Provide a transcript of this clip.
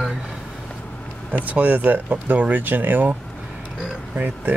That's why the original right there.